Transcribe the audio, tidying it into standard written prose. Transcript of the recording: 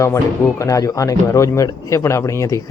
માટે બુક અને આ જો આને કહેવાય રોજમેડ, એ પણ આપણે અહીંયાથી.